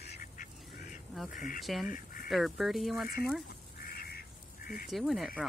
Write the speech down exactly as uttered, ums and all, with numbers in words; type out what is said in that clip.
Okay, Jan, or Birdie, you want some more? You're doing it wrong.